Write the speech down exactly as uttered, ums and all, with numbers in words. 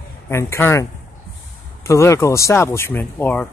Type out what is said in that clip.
and current political establishment are.